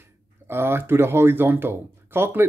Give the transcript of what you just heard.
to the horizontal. Calculate